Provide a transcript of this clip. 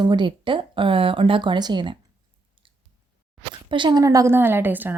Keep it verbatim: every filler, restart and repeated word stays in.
കൂടി ഇട്ട് ഉണ്ടാക്കുകയാണ് ചെയ്യുന്നത്. പക്ഷേ അങ്ങനെ ഉണ്ടാക്കുന്നത് നല്ല ടേസ്റ്റാണ്.